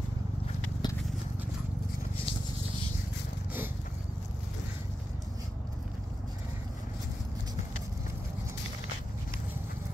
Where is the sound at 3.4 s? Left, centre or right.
Centre.